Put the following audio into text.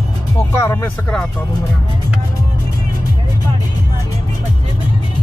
اوہ گھر مس کراتا توں میرا۔